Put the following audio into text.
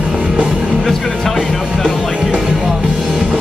I'm just gonna tell you no because I don't like you.